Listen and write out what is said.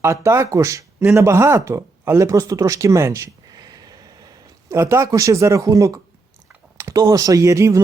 А також не набагато, але просто трошки менший. А також і за рахунок того, що є рівно.